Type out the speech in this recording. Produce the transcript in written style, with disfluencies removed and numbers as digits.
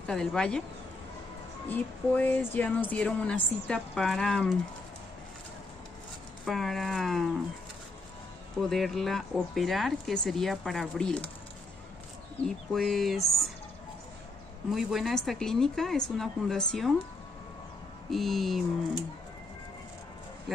Del Valle. Y pues ya nos dieron una cita para poderla operar, que sería para abril. Y pues muy buena esta clínica, es una fundación y la